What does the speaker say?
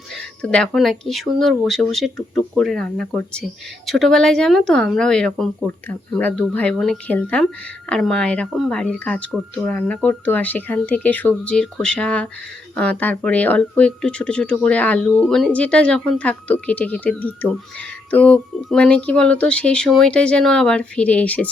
তো দেখো না কি সুন্দর বসে বসে টুকটুক করে রান্না করছে। ছোটোবেলায় জানো তো আমরাও এরকম করতাম, আমরা দু ভাই বোনে খেলতাম আর মা এরকম বাড়ির কাজ করতো, রান্না করতো, আর সেখান থেকে সবজির খোসা, তারপরে অল্প একটু ছোট ছোট করে আলু, মানে যেটা যখন থাকতো কেটে কেটে দিত। তো মানে কি বলতো, সেই সময়টাই যেন আবার ফিরে এসেছে।